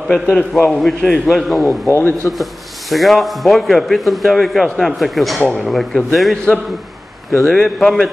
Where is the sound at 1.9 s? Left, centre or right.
Left.